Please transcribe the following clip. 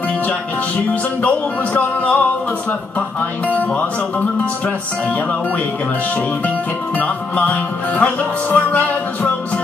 Jacket, shoes and gold was gone, and all that's left behind was a woman's dress, a yellow wig and a shaving kit not mine. Her lips were red as roses.